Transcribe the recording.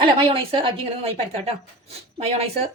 അല്ല, മയോണൈസ് ആക്കി ഇങ്ങനെ നന്നായി പരത്താം കേട്ടോ. മയോണൈസ്.